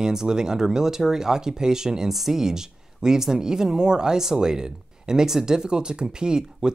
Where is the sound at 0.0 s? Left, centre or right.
Centre.